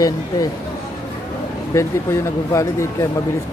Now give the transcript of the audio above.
20. 20 po yung nag-validate kaya mabilis.